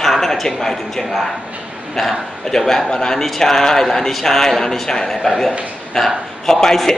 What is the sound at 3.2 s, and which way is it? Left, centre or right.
A man's voice, centre.